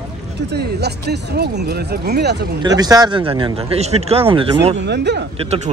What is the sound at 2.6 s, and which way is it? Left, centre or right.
Speech, centre.